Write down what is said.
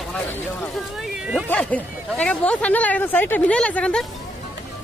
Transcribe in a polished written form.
एके बहुत ठंडा लागे तो शरीरटा भिजाइ लागছে কেন্তা।